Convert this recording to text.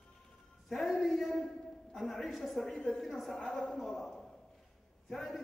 ثانيا أن أعيش سعيدا, inaan sacaado ku noolaado.